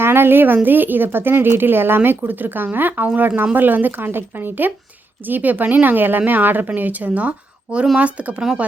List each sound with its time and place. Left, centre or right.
0.0 s a woman's voice: right
2.0 s a woman's voice: right